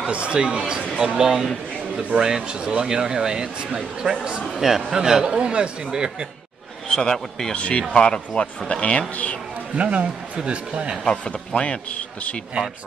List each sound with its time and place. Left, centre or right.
0.1 s speech: right
4.6 s speech: centre
7.0 s a man's voice: centre
7.5 s a man's voice: left
9.8 s speech: right
11.1 s a man's voice: left